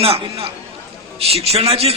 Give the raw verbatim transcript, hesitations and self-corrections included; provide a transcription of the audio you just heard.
शिक्षणाची.